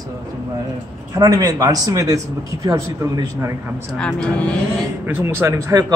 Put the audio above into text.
정말 하나님의 말씀에 대해서도 깊이 할 수 있도록 은혜 주신 하나님 감사합니다. 아멘. 우리 송 목사님 사역.